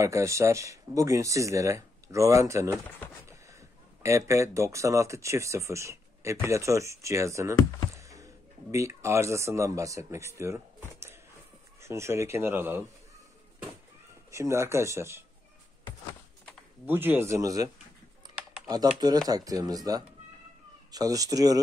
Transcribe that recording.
Arkadaşlar, bugün sizlere Rowenta'nın EP9600 epilatör cihazının bir arızasından bahsetmek istiyorum. Şunu şöyle kenara alalım. Şimdi arkadaşlar, bu cihazımızı adaptöre taktığımızda çalıştırıyoruz.